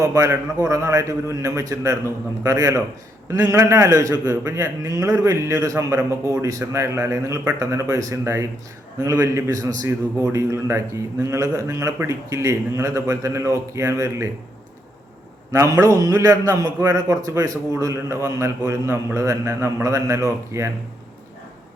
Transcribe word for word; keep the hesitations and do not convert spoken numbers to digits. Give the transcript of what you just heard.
ഗോപാലേട്ടനെ കുറേ നാളായിട്ട് ഇവർ ഉന്നം വെച്ചിട്ടുണ്ടായിരുന്നു, നമുക്കറിയാലോ. നിങ്ങൾ തന്നെ ആലോചിച്ച് നോക്ക്. ഇപ്പം ഞാൻ നിങ്ങളൊരു വലിയൊരു സംരംഭം കോടീശ്വരനായിട്ടുള്ള, അല്ലെങ്കിൽ നിങ്ങൾ പെട്ടെന്ന് തന്നെ പൈസ ഉണ്ടായി, നിങ്ങൾ വലിയ ബിസിനസ് ചെയ്തു, കോടികളുണ്ടാക്കി, നിങ്ങൾ നിങ്ങളെ പിടിക്കില്ലേ? നിങ്ങൾ ഇതേപോലെ തന്നെ ലോക്ക് ചെയ്യാൻ വരില്ലേ? നമ്മൾ ഒന്നുമില്ലാതെ നമുക്ക് വരെ കുറച്ച് പൈസ കൂടുതലുണ്ട് വന്നാൽ പോലും നമ്മൾ തന്നെ നമ്മളെ തന്നെ ലോക്ക് ചെയ്യാൻ.